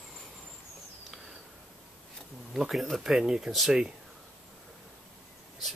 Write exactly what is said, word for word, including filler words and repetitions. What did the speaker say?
Looking at the pin, you can see it's